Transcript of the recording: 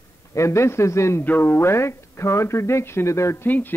And this is in direct contradiction to their teaching.